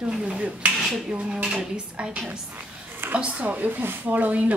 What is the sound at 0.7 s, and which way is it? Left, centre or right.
A woman's voice, centre.